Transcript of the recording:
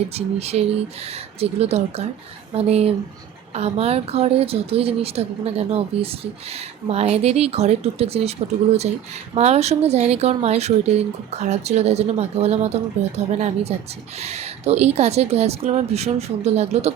জিনিসেরই যেগুলো দরকার, মানে আমার ঘরে যতই জিনিস থাকুক না কেন, অবভিয়াসলি মায়েদেরই ঘরের টুকটাক জিনিসপত্রগুলো চাই। মা আমার সঙ্গে যায়নি, কারণ মায়ের শরীরটা এদিন খুব খারাপ ছিল, তাই জন্য মাকে বললাম মা তোমার বেরোতে হবে না, আমি যাচ্ছি। তো এই কাচের গ্লাসগুলো আমার ভীষণ সুন্দর লাগলো। তো।